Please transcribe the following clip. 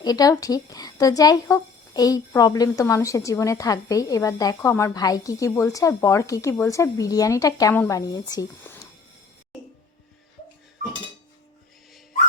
এটাও ঠিক। তো যাই হোক, এই প্রবলেম তো মানুষের জীবনে থাকবেই। এবার দেখো আমার ভাই কী কী বলছে আর বর কী কী বলছে, আর বিরিয়ানিটা কেমন বানিয়েছি।